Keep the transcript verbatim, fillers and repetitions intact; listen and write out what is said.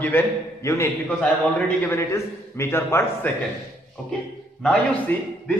Given unit, because I have already given it is meter per second. Okay. Now you see this.